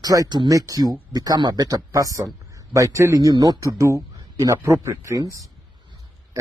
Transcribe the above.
Try to make you become a better person by telling you not to do inappropriate things.